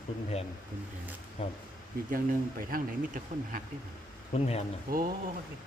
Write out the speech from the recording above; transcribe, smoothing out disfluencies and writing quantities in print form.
ขุนแผน ขุนแผน ครับ อีกอย่างหนึ่งไปทางไหนมีแต่คนฮักเด้บัด ขุนแผนน่ะ โอ้ย